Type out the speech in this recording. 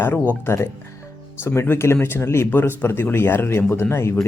ಯಾರು ಹೋಗ್ತಾರೆ? So mid weak ಎಲಿಮಿನೇಷನಲ್ಲಿ ಇಬ್ಬರು ಸ್ಪರ್ಧಿಗಳು ಯಾರು ಎಂಬುದನ್ನು ಈ ವಿಡಿಯೋ.